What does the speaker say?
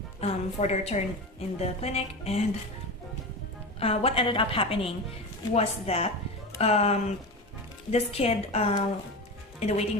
for their turn in the clinic. And what ended up happening was that this kid in the waiting